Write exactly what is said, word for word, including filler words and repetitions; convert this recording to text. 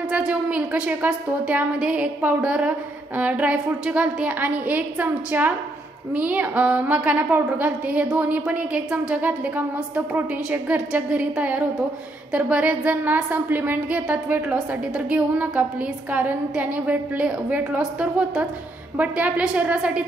चा जो मिल्कशेक असतो त्यामध्ये एक पावडर ड्रायफ्रूटची घालते आणि एक चमचा मी मखाना पावडर घालते. हे दोन्ही पण एक एक चमचा घातले का मस्त प्रोटीन शेक घरच्या घरी तयार होतो. तर बरेच जण सप्लिमेंट घेतात वेट लॉससाठी, तर घेऊ नका प्लीज, कारण त्याने weight weight loss तर होतंच, बट ते आपल्या शरीरासाठी.